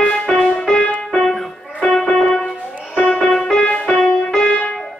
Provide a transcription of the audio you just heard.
No.